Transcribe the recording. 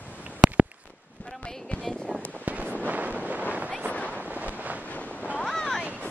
Parang may ganyan siya. Nice, no? Nice, no? Nice!